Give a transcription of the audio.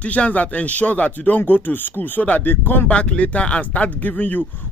Politicians that ensure that you don't go to school so that they come back later and start giving you.